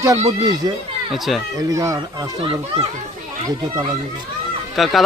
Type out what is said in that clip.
চার বদলি হয়েছে। আচ্ছা। এর লিগা রাস্তা অবরোধ করছে, গেটে তালা দিয়েছে। কারা?